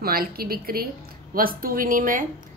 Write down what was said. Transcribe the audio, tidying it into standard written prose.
माल की बिक्री, वस्तु विनिमय।